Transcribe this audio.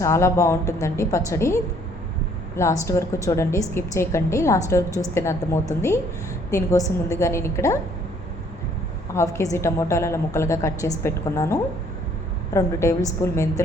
చాలా బాగుంటుందండి పచ్చడి. లాస్ట్ వరకు చూడండి, స్కిప్ చేయకండి. లాస్ట్ వరకు చూస్తేనే అర్థమవుతుంది. దీనికోసం ముందుగా నేను ఇక్కడ హాఫ్ కేజీ టమోటాలు అలా ముక్కలుగా కట్ చేసి పెట్టుకున్నాను. 2 టేబుల్ స్పూన్ మెంతులు.